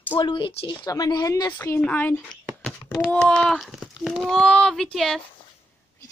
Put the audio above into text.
Boah, Luigi, ich glaube, meine Hände frieren ein. Boah, boah, WTF.